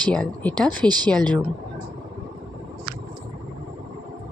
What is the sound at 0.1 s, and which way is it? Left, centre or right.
Speech, centre.